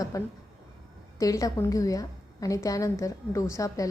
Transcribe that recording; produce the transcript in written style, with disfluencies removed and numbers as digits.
आपण तेल टाकून घेऊया आणि त्यानंतर डोसा आपल्याला.